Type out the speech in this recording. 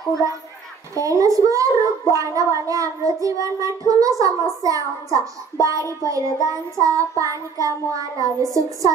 कुरा। हेर्नुहोस् भयो, रुख भएन भने हाम्रो जीवनमा ठुलो समस्या हुन्छ। बाढी पहिरो जान्छ, पानीका मुहानहरू सुक्छ।